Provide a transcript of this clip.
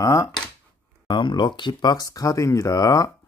다음 럭키박스 카드입니다.